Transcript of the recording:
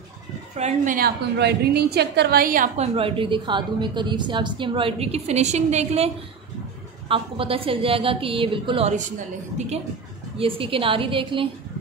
Front मैंने आपको embroidery नहीं चेक करवाई, आपको एम्ब्रॉयडरी दिखा दूँ मैं करीब से। आप इसकी एम्ब्रॉयडरी की फिनिशिंग देख लें, आपको पता चल जाएगा कि ये बिल्कुल ओरिजिनल है, ठीक है। ये इसकी किनारी देख लें।